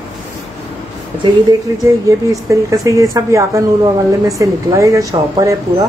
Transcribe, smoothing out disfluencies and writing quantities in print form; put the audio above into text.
अच्छा ये देख लीजिए, ये भी इस तरीके से, ये सब आगा नूर वाले में से निकला है, ये शॉपर है पूरा।